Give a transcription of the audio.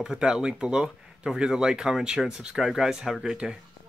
I'll put that link below. Don't forget to like, comment, share, and subscribe, guys. Have a great day.